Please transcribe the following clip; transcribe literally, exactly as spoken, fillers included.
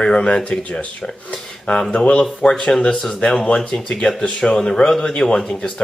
Romantic gesture. Um, the Wheel of Fortune, this is them wanting to get the show on the road with you, wanting to start.